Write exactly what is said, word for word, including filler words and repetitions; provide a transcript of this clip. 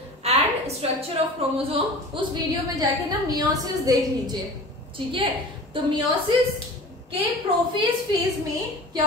and structure of chromosome, उस video में जाके ना मियोसिस देख लीजिए, ठीक है। तो मियोसिस के प्रोफेज फेज में क्या